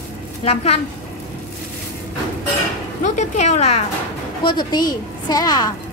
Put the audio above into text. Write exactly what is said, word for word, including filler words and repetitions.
Làm khăn. Nút tiếp theo là quantity sẽ là.